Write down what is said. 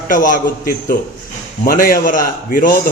ಕಷ್ಟವಾಗುತ್ತಿತ್ತು. ಮನೆಯವರ ವಿರೋಧ.